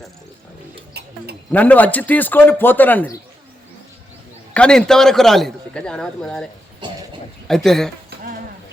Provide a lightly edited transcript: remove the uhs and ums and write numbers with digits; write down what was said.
నన్ను వచ్చి తీసుకొని పోతానన్నది, కానీ ఇంతవరకు రాలేదు. అయితే.